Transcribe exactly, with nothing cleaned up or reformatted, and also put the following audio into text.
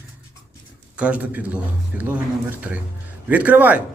Кожну підлогу. Підлога номер три. Відкривай!